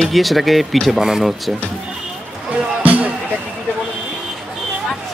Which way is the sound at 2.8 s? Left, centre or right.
Right.